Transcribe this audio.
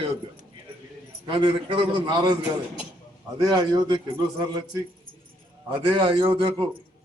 అయోధ్య. కానీ నేను ఎక్కడ కూడా నారాజు కాలే. అదే అయోధ్యకు ఎన్నోసార్లు వచ్చి, అదే అయోధ్యకు.